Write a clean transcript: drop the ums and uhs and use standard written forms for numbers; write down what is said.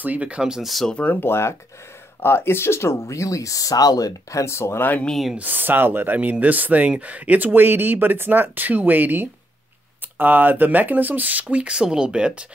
Sleeve, it comes in silver and black. It's just a really solid pencil, and I mean solid. I mean, this thing, it's weighty, but it's not too weighty. The mechanism squeaks a little bit.